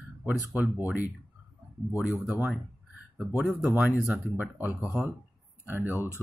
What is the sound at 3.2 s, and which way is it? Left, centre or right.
Speech, centre.